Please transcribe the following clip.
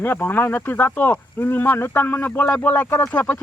મેં ભણવાય નથી જાતો, એની માં નેતાન મને બોલાય બોલાય કરે છે પછી.